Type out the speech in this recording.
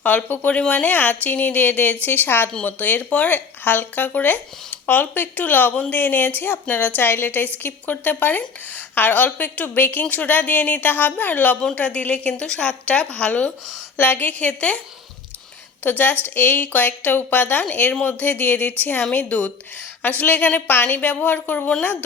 অল্প পরিমাণে, আর চিনি দিয়ে দিয়েছি স্বাদ মতো। এরপর হালকা করে অল্প একটু লবণ দিয়ে নিয়েছি, আপনারা চাইলে এটা স্কিপ করতে পারেন। আর অল্প একটু বেকিং সোডা দিয়ে নিতে হবে, আর লবণটা দিলে কিন্তু স্বাদটা ভালো লাগে খেতে। তো জাস্ট এই কয়েকটা উপাদান, এর মধ্যে দিয়ে দিচ্ছি আমি দুধ। আসলে এখানে পানি ব্যবহার করব না।